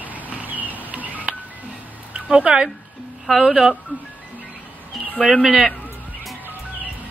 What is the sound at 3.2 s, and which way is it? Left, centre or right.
Speech, centre.